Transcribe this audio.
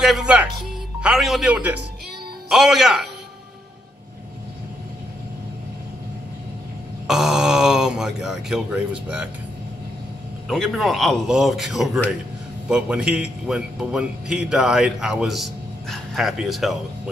Kilgrave is back. How are you gonna deal with this? Oh my God. Oh my God, Kilgrave is back. Don't get me wrong, I love Kilgrave, but when he died, I was happy as hell.